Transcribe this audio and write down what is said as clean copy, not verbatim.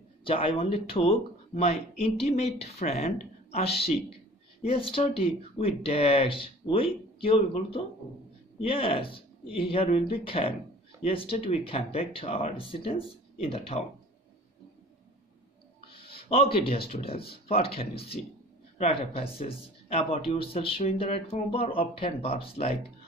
যে I only took my intimate friend Ashik. Yesterday we dash, we কি হবে বলতো? Yes, here will be came. Yesterday we came back to our residence in the town. Okay, dear students, what can you see? Write a passage about yourself showing the right form of 10 verbs like.